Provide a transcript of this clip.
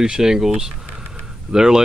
Shingles. They're